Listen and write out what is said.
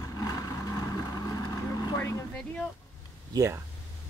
You're recording a video? Yeah.